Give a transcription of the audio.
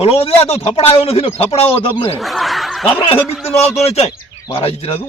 ભલો દે તો થપડાયો નથી ને થપડાવો તમને. થપડાયો બીજ નો આવતો નહીં ચાય મારા જીતરા.